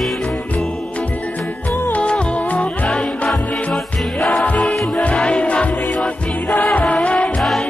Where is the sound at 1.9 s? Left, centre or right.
Left.